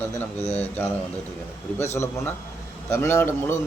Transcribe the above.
நமக்கு ஜாதகம் வந்துகிட்டு இருக்குது. குறிப்பாக சொல்லப்போனால் தமிழ்நாடு முழுவதும்.